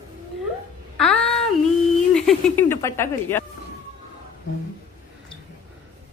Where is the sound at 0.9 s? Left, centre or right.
Centre.